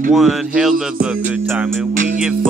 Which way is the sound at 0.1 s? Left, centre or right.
Centre.